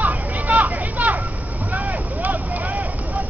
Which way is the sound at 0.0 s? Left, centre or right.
Right.